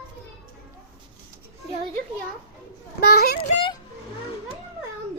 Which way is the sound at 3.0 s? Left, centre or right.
Left.